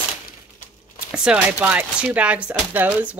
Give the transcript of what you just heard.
So I bought 2 bags of those.